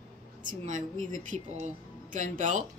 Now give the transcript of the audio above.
To my We the People gun belt.